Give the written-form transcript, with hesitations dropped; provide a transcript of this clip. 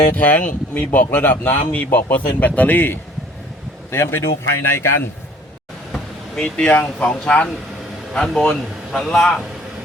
แท้งมีบอกระดับน้ำมีบอกเปอร์เซ็นต์แบตเตอรี่ เตรียมไปดูภายในกัน มีเตียง2ชั้น ชั้นบน ชั้นล่าง